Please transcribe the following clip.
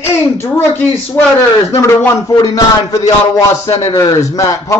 Inked rookie sweaters, number to 149 for the Ottawa Senators, Matt.